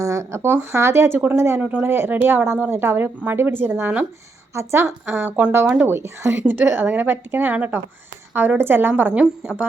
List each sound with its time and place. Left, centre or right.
0.0 s speech: right
1.6 s a woman's voice: right
4.5 s speech: right
5.1 s a woman's voice: right
9.2 s a woman's voice: centre